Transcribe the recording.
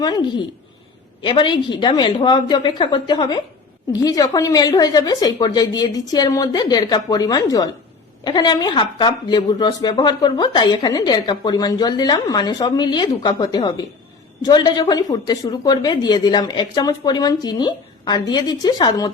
ঘি। এবার এই ঘিটা মেল্ট হওয়া অবধি অপেক্ষা করতে হবে। ঘি যখনই মেল্ট হয়ে যাবে সেই পর্যায়ে দিয়ে দিচ্ছি এর মধ্যে 1.5 কাপ পরিমাণ জল। এখানে আমি হাফ কাপ লেবুর রস ব্যবহার করব, তাই এখানে 1.5 কাপ পরিমাণ জল দিলাম, মানে সব মিলিয়ে 2 কাপ হতে হবে। জলটা যখনই ফুটতে শুরু করবে দিয়ে দিলাম 1 চামচ পরিমাণ চিনি আর দিয়ে দিচ্ছি স্বাদ মতো।